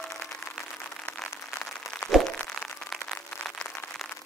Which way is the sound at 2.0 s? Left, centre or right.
Left.